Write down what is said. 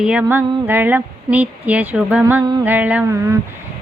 మంగళం నిత్య శుభమంగళం.